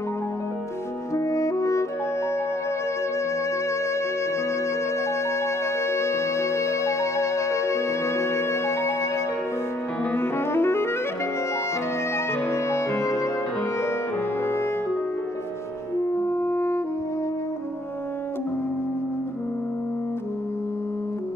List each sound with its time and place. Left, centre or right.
1.1 s music: left
3.2 s music: left
10.1 s saxophone: left
12.3 s music: left
14.4 s music: left
16.1 s french horn: left